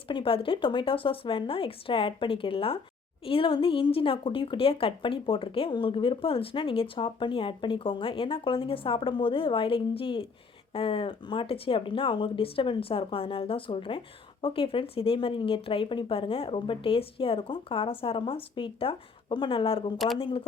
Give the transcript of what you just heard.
பண்ணி பார்த்துட்டு tomato sauce வேணால் எக்ஸ்ட்ரா ஆட் பண்ணிக்கிடலாம். இதில் வந்து இஞ்சி நான் குட்டி குட்டியாக கட் பண்ணி போட்டிருக்கேன். உங்களுக்கு விருப்பம் இருந்துச்சுன்னா நீங்கள் சாப் பண்ணி ஆட் பண்ணிக்கோங்க. ஏன்னா குழந்தைங்க சாப்பிடும்போது வாயில் இஞ்சி மாட்டுச்சு அப்படின்னா அவங்களுக்கு டிஸ்டர்பன்ஸாக இருக்கும். அதனால தான் சொல்கிறேன். ஓகே ஃப்ரெண்ட்ஸ், இதே மாதிரி நீங்கள் ட்ரை பண்ணி பாருங்கள். ரொம்ப டேஸ்டியாக இருக்கும். காரசாரமாக ஸ்வீட்டாக ரொம்ப நல்லாயிருக்கும். குழந்தைங்களுக்கு.